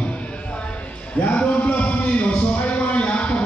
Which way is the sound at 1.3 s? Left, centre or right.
Left.